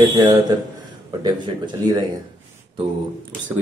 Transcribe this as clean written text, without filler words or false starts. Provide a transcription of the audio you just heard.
ज़्यादातर और डेफिसिट में चल ही रहे हैं, तो उससे कोई।